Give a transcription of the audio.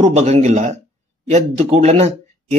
ಬಗಂಗಿಲ್ಲ. ಎದ್ದ ಕೂಡ್ಲೆನ.